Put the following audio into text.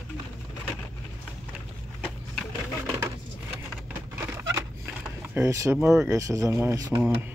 Here's some work. This is a nice one.